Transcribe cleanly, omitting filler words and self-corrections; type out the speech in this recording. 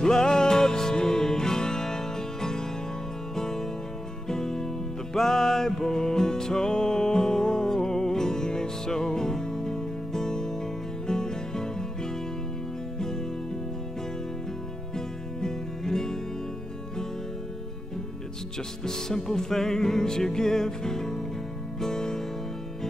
Loves me. The Bible told me so. It's just the simple things you give.